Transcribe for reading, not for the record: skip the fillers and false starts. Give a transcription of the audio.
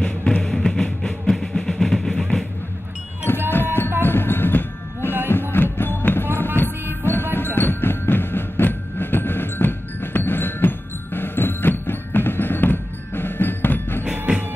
Jala Taruna mulai membentuk formasi berbanjar.